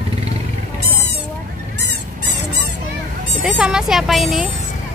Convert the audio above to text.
Itu sama siapa ini?